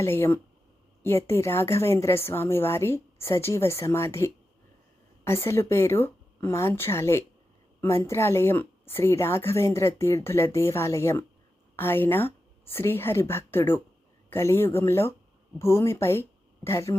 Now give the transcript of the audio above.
ఆలయం యతి రాఘవేంద్ర స్వామివారి సజీవ సమాధి. అసలు పేరు మాంచాలే. మంత్రాలయం శ్రీ రాఘవేంద్ర తీర్థుల దేవాలయం. ఆయన శ్రీహరి భక్తుడు. కలియుగంలో భూమిపై ధర్మ.